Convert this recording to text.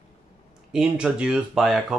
Introduced by a